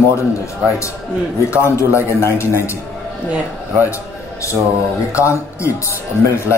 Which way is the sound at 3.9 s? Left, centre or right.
Left.